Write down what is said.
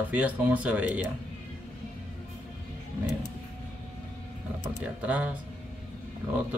Fotografías cómo se veía. Miren, a la parte de atrás, el otro.